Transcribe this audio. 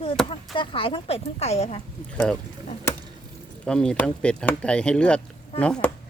คือจะขายทั้งเป็ดทั้งไก่อะค่ะ ครับ ก็มีทั้งเป็ดทั้งไก่ให้เลือกเนาะ ใช่ค่ะ